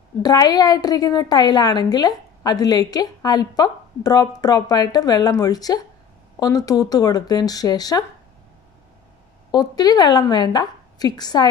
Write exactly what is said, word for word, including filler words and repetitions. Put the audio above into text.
Dry ആയിട്ടിരിക്കുന്ന ടൈലാണെങ്കിൽ അതിലേക്ക് അല്പം ഡ്രോപ്പ് ഡ്രോപ്പായിട്ട് വെള്ളമൊഴിച്ച് ഒന്ന് തൂത്ത് കൊടുത്തതിന് ശേഷം, ഒത്തിരി വെള്ളം വേണ്ട, ഫിക്സായി.